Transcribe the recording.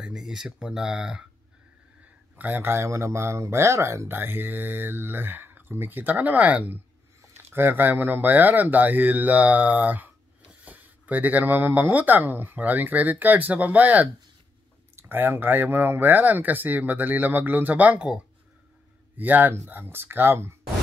Iniisip mo na kayang-kaya mo namang bayaran dahil kumikita ka naman. Kayang-kaya mo namang bayaran dahil pwede ka naman mangutang. Maraming credit cards na pambayad. Kayang-kaya mo namang bayaran kasi madali lang mag-loan sa bangko. Yan ang scam.